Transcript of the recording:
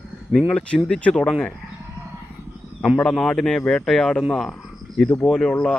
നിങ്ങൾ ചിന്തിച്ചു തുടങ്ങ്. നമ്മുടെ നാടിനെ വേട്ടയാടുന്ന ഇതുപോലെയുള്ള